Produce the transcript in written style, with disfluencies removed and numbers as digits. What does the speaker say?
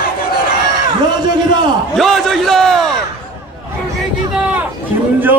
여적이다! 여적이다!